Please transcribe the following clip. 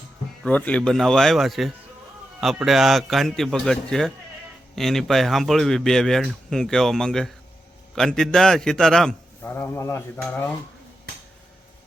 રોટલી બનાવવા આવ્યા છે. આપણે આ કાંતિ ભગત છે, એની પાસે સાંભળવી બે વેણ હું કહેવા માંગે. કાંતિદા, સીતારામ. સીતારામ વાલા, સીતારામ.